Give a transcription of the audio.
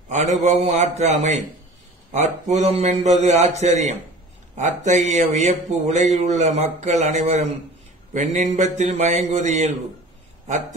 அனுபவம் ஆற்றாமை. அற்புதம் என்பது ஆச்சரியம். அத்தகைய வியப்பு உலகில் உள்ள மக்கள் அனைவரும் பெண்ணின்பத்தில் மயங்குவது இயல்பு.